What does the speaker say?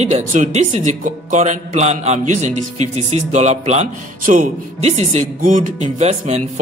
Needed. So this is the current plan I'm using, this $56 plan. So this is a good investment.